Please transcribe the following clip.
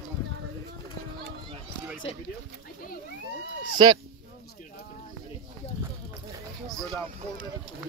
Sit. We're about 4 minutes.